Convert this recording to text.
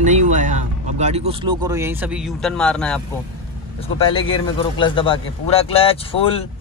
नहीं हुआ है यहाँ। अब गाड़ी को स्लो करो, यहीं से भी यू टर्न मारना है आपको। इसको पहले गियर में करो, क्लच दबा के, पूरा क्लच फुल।